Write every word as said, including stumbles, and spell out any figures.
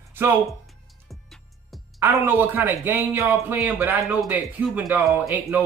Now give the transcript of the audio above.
So, I don't know what kind of game y'all playing, but I know that Cuban Doll ain't no